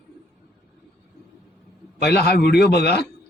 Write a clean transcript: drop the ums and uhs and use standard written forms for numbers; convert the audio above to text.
पहिला हा व्हिडिओ बघा.